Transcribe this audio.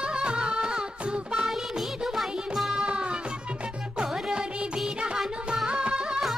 చూపాలి నీదు మహిమా. ఓరోరి వీర హనుమా.